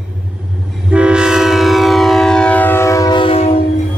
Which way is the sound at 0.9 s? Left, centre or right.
Centre.